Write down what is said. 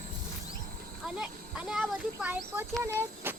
અને આ બધી પાઇપો છે ને.